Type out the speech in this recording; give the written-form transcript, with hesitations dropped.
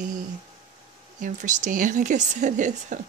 M for Stan, I guess that is.